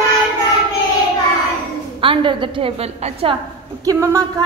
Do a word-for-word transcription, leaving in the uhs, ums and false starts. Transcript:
Under the table. अच्छा कि मम्मा।